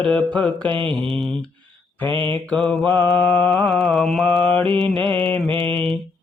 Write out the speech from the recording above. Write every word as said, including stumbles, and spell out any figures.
તરફ કંઈ ફેંકવા માંડીને મેં.